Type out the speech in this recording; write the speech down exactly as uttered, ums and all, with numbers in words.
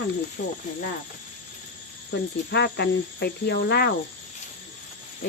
ให้โชคให้ลาภ เพิ่นสิพากันไปเที่ยวเล่าว ไป